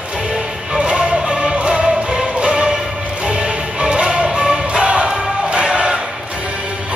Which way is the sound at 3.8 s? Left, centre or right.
Right.